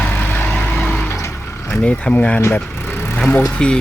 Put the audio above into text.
อันนี้ทำงานแบบทำโอที